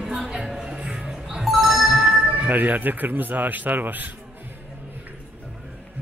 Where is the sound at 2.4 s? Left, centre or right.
Right.